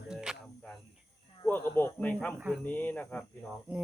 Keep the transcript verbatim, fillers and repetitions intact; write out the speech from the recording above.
จะทำการ คั่วกระบอกในค่ำคืนนี้นะครับ พี่น้อง